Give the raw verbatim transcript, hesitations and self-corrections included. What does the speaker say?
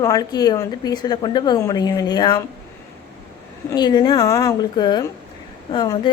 வாழ்க்கையை வந்து பீஸ்ஃபுல்லாக கொண்டு போக முடியும் இல்லையா? இல்லைன்னா அவங்களுக்கு வந்து.